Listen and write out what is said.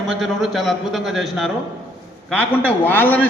మంచనూరు చాలా అద్భుతంగా చేసినారు. కాకుంటే వాళ్ళని.